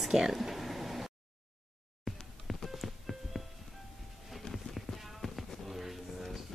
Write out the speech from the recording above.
Skin.